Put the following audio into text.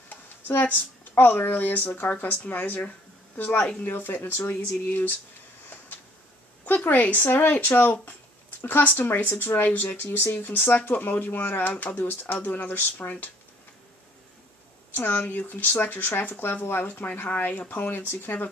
So that's all there really is to the car customizer. There's a lot you can do with it, and it's really easy to use. Quick race. Alright, so custom race is what I usually like to use. So you can select what mode you want. I'll do another sprint. You can select your traffic level. I like mine high. Opponents, you can have a